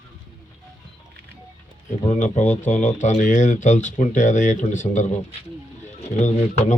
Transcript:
ఇప్పుడున్న ప్రభుత్వంలో తాను ఏది తలుచుకుంటే అది అయ్యేటువంటి సందర్భం. ఈరోజు మీ పొన్నం.